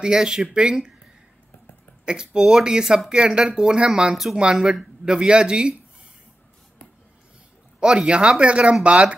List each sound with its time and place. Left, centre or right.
0.0 s speech: centre
2.0 s speech: centre
4.1 s speech: centre
7.8 s speech: centre